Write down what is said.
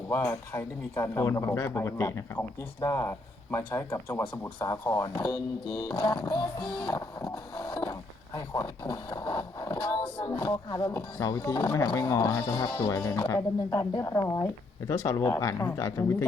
ว่าไทยได้มีการนำระบบ โทนปรับได้ปกตินะครับ ของจิสด้ามาใช้กับจังหวัดสมุทรสาคร ให้ความ ค่ะรวม เสาวิทยุไม่หักไม่งอฮะสภาพสวยเลยนะครับ ไปดำเนินการเรียบร้อย เดี๋ยวทดสอบระบบอ่านจากวิท